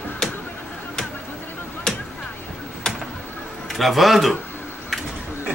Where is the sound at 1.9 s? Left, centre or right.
Centre.